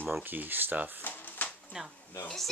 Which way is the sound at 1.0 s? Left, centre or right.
Left.